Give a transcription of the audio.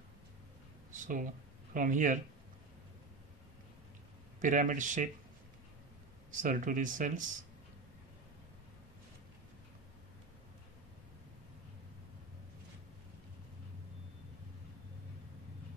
So from here, pyramid shape Sertoli cells.